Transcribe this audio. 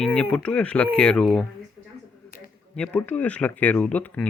Nie poczujesz lakieru. Nie poczujesz lakieru, dotknij.